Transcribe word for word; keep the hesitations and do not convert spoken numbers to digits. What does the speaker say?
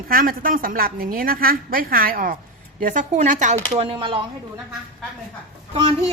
ค้ามันจะต้องสำหรับอย่างนี้นะคะ ไว้คลายออก เดี๋ยวสักครู่นะจะเอาอีกตัวหนึ่งมาลองให้ดูนะคะแป๊บนึงค่ะก่อนที่